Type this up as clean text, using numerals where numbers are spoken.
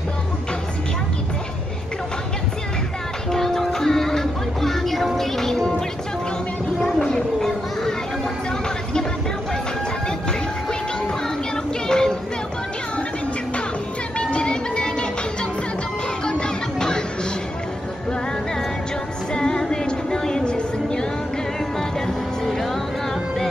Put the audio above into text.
너무 끔찍한 기대 그런 왕같은 나를 가져놔. 광야로 게임인 물리쳐. 그거 봐, 난 좀 savage. 너의 재생력을 막아 흔들어 놔.